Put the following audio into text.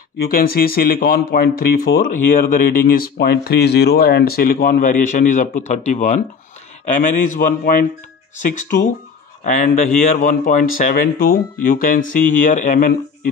You can see silicon 0.34, here the reading is 0.30 and silicon variation is up to 31. Mn is 1.62 and here 1.72. You can see here Mn